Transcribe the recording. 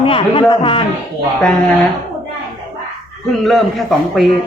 เนี่ยท่านประธาน แต่ เพิ่งเริ่มแค่2 ปี